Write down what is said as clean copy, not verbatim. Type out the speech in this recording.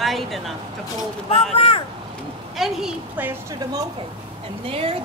Wide enough to hold the body. And he plastered them over. And there